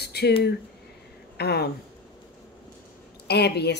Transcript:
To Abby.